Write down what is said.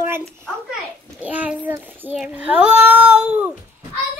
Okay. Yes, here. Hello.